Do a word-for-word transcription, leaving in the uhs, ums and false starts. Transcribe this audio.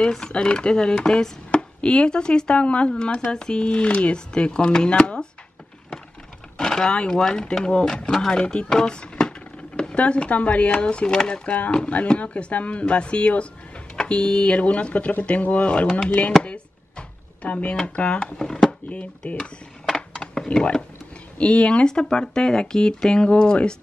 Aretes, aretes. Y estos sí están más, más así, este, combinados. Acá igual tengo más aretitos. Todos están variados, igual acá algunos que están vacíos y algunos que otros que tengo algunos lentes. También acá lentes igual. Y en esta parte de aquí tengo